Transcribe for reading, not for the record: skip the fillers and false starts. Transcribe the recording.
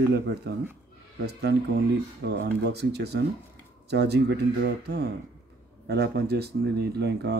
పెడతాను. ప్రస్తుతానికి only unboxing చేశాను. ఛార్జింగ్ పెట్టిన తర్వాత ఎలా పనిచేస్తుంది, దీంట్లో ఇంకా.